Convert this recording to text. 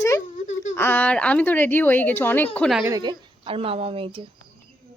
আর আমি তো রেডি হয়ে গেছি অনেকক্ষণ আগে থেকে। আর মামা মেয়েছে।